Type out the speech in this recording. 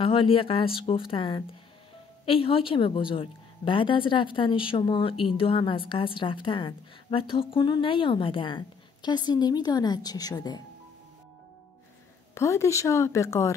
اهالی قصر گفتند: ای حاکم بزرگ، بعد از رفتن شما این دو هم از قصر رفتند و تا کنون نیامدند. کسی نمی‌داند چه شده. پادشاه به غار.